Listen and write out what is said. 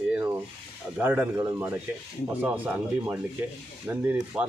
ಏನು ಗಾರ್ಡನ್ಗಳನ್ನು ಮಾಡೋಕ್ಕೆ, ಹೊಸ ಹೊಸ ಅಂಗಡಿ ಮಾಡಲಿಕ್ಕೆ, ನಂದಿನಿ ಪಾರ್ಕ್.